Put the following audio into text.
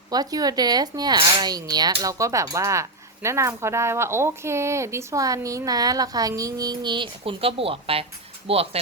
What your dress เนี่ยอะไรอย่างเงี้ย เราก็แบบว่าแนะนำเขาได้ว่าโอเค this one นี้นะ ราคางี้งี้งี้คุณก็บวกไป บวกเสร็จ